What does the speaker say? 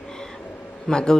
Mà.